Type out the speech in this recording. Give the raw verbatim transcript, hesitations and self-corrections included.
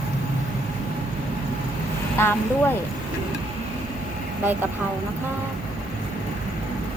ตามด้วย ใบกะเพรานะคะ